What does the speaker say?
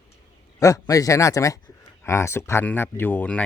เออไม่ใช่ชัยนาทใช่ไหม สุพรรณนะครับอยู่ใน